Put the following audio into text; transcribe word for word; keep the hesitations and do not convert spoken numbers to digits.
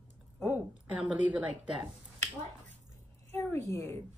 Oh. And I'm gonna leave it like that. What? Period.